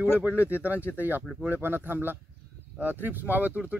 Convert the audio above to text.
पिवळे पडले होते इतरांचे तरी आपले पिवळेपणा थांबला. थ्रिप्स मावा तुडतुड.